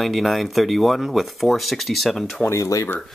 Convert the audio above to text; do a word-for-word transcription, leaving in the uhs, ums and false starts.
ninety-nine thirty-one with four sixty-seven twenty labor.